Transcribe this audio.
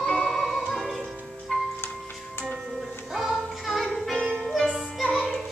True love can be whispered.